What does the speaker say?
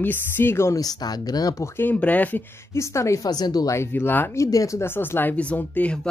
Me sigam no Instagram, porque em breve estarei fazendo live lá e dentro dessas lives vão ter